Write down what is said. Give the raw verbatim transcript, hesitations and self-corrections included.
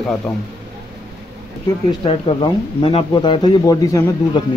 दिखाता हूँ। देखिए पेस्ट टाइट कर रहा हूँ। मैंने आपको बताया था ये बॉडी से हमें दूर रखनी।